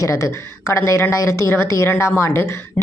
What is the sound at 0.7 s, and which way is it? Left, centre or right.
A woman's voice, left.